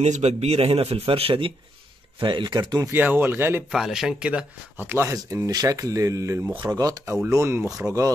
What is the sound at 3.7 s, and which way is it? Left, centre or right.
Speech, centre.